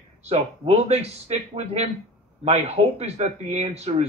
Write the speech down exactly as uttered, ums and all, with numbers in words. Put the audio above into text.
So will they stick with him? My hope is that the answer is